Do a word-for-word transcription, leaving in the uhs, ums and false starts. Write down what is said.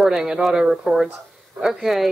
Recording, it auto-records. Okay.